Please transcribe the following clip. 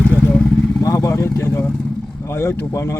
त्याचा, महाभारत त्याचा, आया तुफाना.